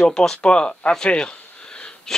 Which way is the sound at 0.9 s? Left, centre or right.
Centre.